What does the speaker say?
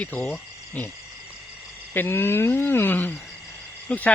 โถนี่ เป็น ลูกชาย